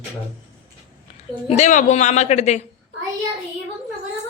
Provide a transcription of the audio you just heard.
दे बाबू, मामाकडे दे. आई यार, हे बघ ना, बरोबर.